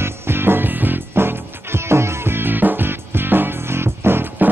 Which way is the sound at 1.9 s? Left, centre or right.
Right.